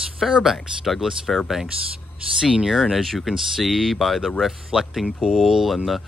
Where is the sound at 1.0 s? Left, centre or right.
Right.